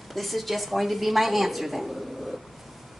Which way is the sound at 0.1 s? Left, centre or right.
Centre.